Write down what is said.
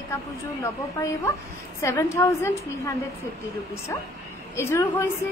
কাপোৰযোৰ ল'ব পাৰিব 7350 ৰুপিছত। এইযোৰ হৈছে।